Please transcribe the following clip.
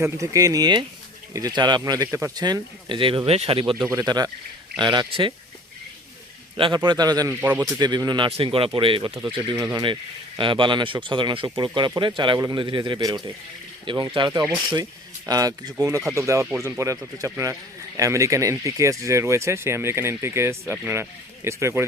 এখান থেকে নিয়ে এই যে চারা আপনারা দেখতে পাচ্ছেন, এই যে এইভাবে সারিবদ্ধ করে তারা রাখছে। রাখার পরে তারা যেন পরবর্তীতে বিভিন্ন নার্সিং করার পরে, অর্থাৎ হচ্ছে বিভিন্ন ধরনের বালানাশক, ছত্রাকনাশক প্রয়োগ করার পরে চারাগুলো কিন্তু ধীরে ধীরে বেড়ে ওঠে। এবং চারাতে অবশ্যই কিছু গৌণ খাদ্য দেওয়ার প্রয়োজন পড়ে, অর্থাৎ হচ্ছে আপনারা আমেরিকান এনপিকেএস যে রয়েছে সেই আমেরিকান এনপিকেএস আপনারা স্প্রে করে।